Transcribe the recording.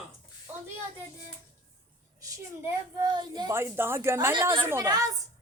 Oluyor dedi. Şimdi böyle. Daha gömmen lazım Ana dur onu. biraz.